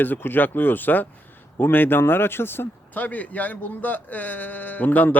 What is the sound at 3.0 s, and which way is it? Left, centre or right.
A man's voice, left.